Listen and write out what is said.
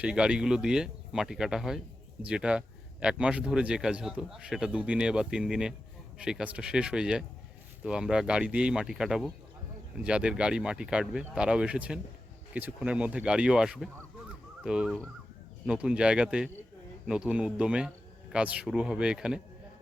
সেই গাড়িগুলো দিয়ে মাটি কাটা হয়, যেটা এক মাস ধরে যে কাজ হতো সেটা দুদিনে বা 3 দিনে সেই কাজটা শেষ হয়ে যায়। তো আমরা গাড়ি দিয়েই মাটি কাটাবো। যাদের গাড়ি মাটি কাটবে তারাও এসেছেন, কিছুক্ষণের মধ্যে গাড়িও আসবে। তো নতুন জায়গাতে নতুন উদ্যমে কাজ শুরু হবে এখানে।